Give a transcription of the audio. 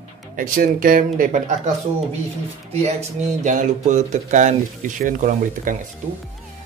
Action cam daripada Akaso V50X ni, jangan lupa tekan notification, korang boleh tekan kat situ.